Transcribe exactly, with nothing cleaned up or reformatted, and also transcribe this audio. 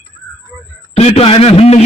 তুই একটু আয়নার সামনে।